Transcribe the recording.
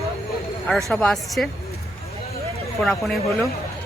আরও সব আসছে, ফোনাফোনি হলো।